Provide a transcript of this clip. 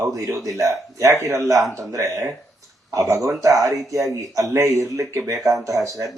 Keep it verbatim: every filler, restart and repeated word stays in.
ಹೌದು, ಇರೋದಿಲ್ಲ. ಯಾಕಿರಲ್ಲ ಅಂತಂದ್ರೆ ಆ ಭಗವಂತ ಆ ರೀತಿಯಾಗಿ ಅಲ್ಲೇ ಇರ್ಲಿಕ್ಕೆ ಬೇಕಾದಂತಹ ಶ್ರದ್ಧೆ.